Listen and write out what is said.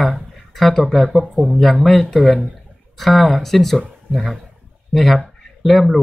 ค่าตัวแปรควบคุมยังไม่เกินค่าสิ้นสุดนะครับ นี่ครับ เริ่ม